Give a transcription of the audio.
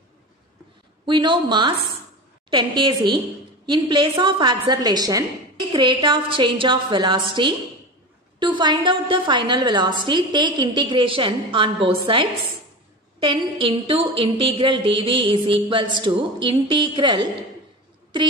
We know mass 10 kg. In place of acceleration, take rate of change of velocity. To find out the final velocity, take integration on both sides. 10 into integral dv is equals to integral 3.